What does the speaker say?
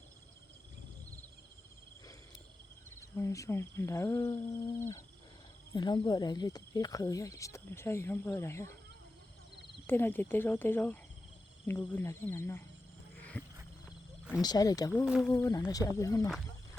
Xong xong đó. Nó bờ đấy thì biết khởi hay tao sai nó bờ đấy. Thế là chỉ tê rau ngủ bên này thế nào nó. Sai được cháu nó sẽ bên nó.